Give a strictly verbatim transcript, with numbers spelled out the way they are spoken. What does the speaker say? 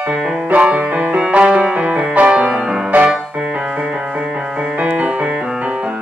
(no speech)